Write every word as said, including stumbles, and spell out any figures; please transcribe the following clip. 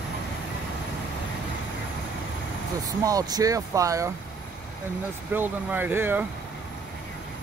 It's a small chair fire in this building right here.